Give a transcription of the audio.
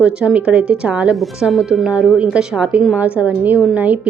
వచ్చాం. ఇక్కడైతే చాలా బుక్స్ అమ్ముతున్నారు. ఇంకా షాపింగ్ మాల్స్ అవన్నీ ఉన్నాయి.